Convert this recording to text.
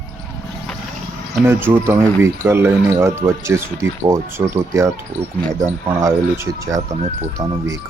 અને જો તમે વ્હીકલ લઈને અધ વચ્ચે સુધી પહોંચશો તો ત્યાં થોડુંક મેદાન પણ આવેલું છે, જ્યાં તમે પોતાનું વ્હીકલ.